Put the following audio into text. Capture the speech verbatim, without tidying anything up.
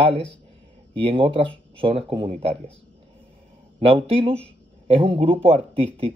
Y en otras zonas comunitarias. Nautilus es un grupo artístico.